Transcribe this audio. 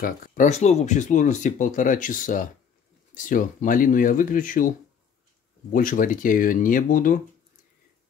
Как? Прошло в общей сложности 1,5 часа. Все, малину я выключил. Больше варить я ее не буду.